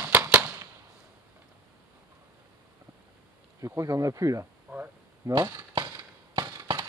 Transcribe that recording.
Je crois que t'en as plus là. Ouais. Non?